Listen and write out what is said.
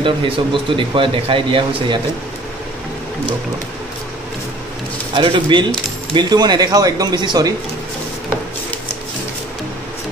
সেই চব বস্তু দেখাই দিয়া হৈছে ইয়াতে। আৰু এইটো বিলটো মই নেদেখাওঁ একদম বেছি, চৰি।